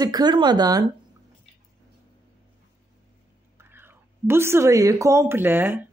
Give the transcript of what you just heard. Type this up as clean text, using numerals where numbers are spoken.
Kırmadan bu sırayı komple.